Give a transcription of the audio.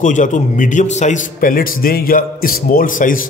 को या तो medium size pellets दें या स्मॉल साइज।